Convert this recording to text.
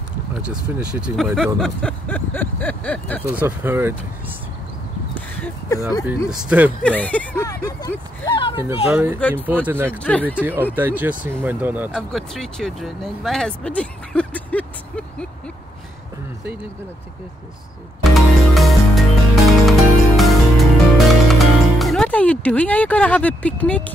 I just finished eating my donut. It was very tasty. And I've been disturbed now in a very important activity of digesting my donut. I've got 3 children and my husband included. So you're not going to take us this. And what are you doing? Are you going to have a picnic?